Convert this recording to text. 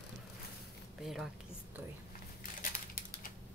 Pero aquí estoy.